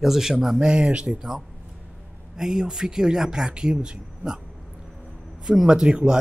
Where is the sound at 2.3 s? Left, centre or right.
Centre.